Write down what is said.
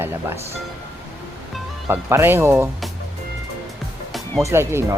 Lalabas. Pag pareho, most likely.